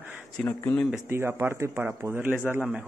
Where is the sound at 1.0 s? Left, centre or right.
Right.